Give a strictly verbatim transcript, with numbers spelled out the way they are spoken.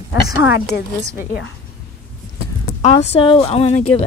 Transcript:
That's why I did this video. Also, I want to give